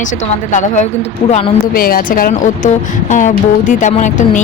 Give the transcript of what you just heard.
এসে তোমাদের দাদাভাইও কিন্তু পুরো আনন্দ পেয়ে গেছে, কারণ ওর তো বৌদি তেমন একটা নেই।